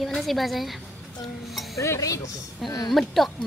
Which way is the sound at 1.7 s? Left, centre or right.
Left.